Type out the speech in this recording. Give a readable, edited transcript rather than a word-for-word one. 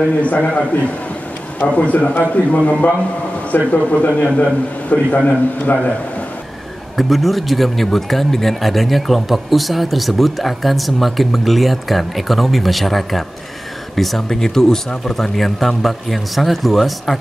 Ini sangat aktif, apa sedang aktif mengembang sektor pertanian dan perikanan rakyat. Gubernur juga menyebutkan dengan adanya kelompok usaha tersebut akan semakin menggeliatkan ekonomi masyarakat. Di samping itu, usaha pertanian tambak yang sangat luas.